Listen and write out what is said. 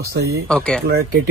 వస్తాయి. ఓకే.